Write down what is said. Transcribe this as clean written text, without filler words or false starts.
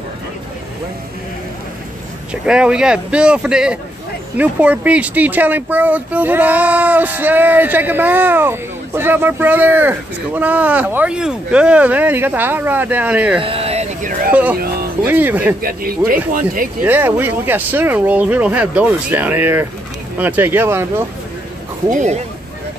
Check it out, we got Bill for the Newport Beach Detailing Pros. Bill's in the house. Hey, check him out. What's up, my brother? What's going on? How are you? Good, man. You got the hot rod down here. I had to get her out, you know. Take one, take this. Yeah, we got cinnamon rolls. We don't have donuts down here. I'm gonna take you up on it, Bill. Cool.